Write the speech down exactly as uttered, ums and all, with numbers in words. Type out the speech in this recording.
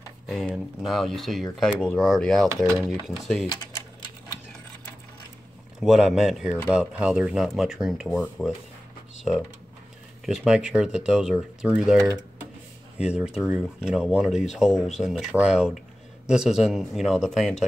And now you see your cables are already out there, and you can see what I meant here about how there's not much room to work with. So just make sure that those are through there, either through, you know, one of these holes in the shroud. This is in, you know, the Phanteks.